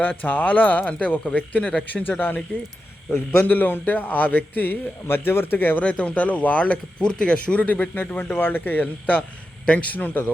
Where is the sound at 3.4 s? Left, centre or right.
Left.